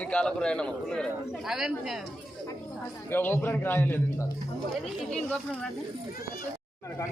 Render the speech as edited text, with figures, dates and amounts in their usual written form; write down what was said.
కాళ్ళకు రాయనమ్మా, ఫుల్గా రాయ. ఇక గోపురానికి రాయలేదు ఇంత. గోపురం.